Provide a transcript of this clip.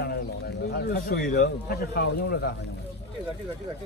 水的，还是好牛了，咋好牛？这个。